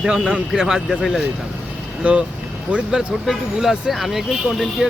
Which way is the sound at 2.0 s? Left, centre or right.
Right.